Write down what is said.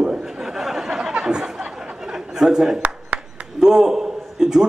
है, सच है। तो झूठ।